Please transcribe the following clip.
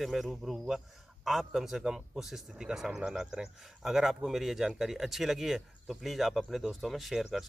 मैं रूबरू हुआ, आप कम से कम उस स्थिति का सामना ना करें। अगर आपको मेरी ये जानकारी अच्छी लगी है तो प्लीज़ आप अपने दोस्तों में शेयर कर।